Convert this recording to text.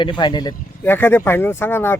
Final आहेत. एखादे final सांगा ना.